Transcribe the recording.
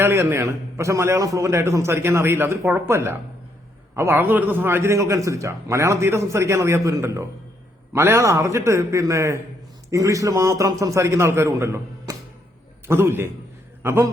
തന്നെയാണ്, പക്ഷെ മലയാളം ഫ്ലുവന്റ് ആയിട്ട് സംസാരിക്കാൻ അറിയില്ല. അതൊരു കുഴപ്പമില്ല. അത് വളർന്നു വരുന്ന സാഹചര്യങ്ങൾക്കനുസരിച്ചാണ്. മലയാളം തീരെ സംസാരിക്കാൻ അറിയാത്തവരുണ്ടല്ലോ. മലയാളം അറിഞ്ഞിട്ട് പിന്നെ ഇംഗ്ലീഷിൽ മാത്രം സംസാരിക്കുന്ന ആൾക്കാരും ഉണ്ടല്ലോ, അതുമില്ലേ? അപ്പം.